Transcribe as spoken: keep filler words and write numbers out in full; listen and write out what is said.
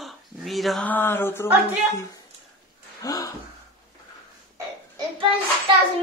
Mirar, otro Otro. murciélago. El fantasma.